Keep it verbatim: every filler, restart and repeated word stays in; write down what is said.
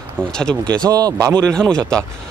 어, 차주분께서 마무리를 해 놓으셨다.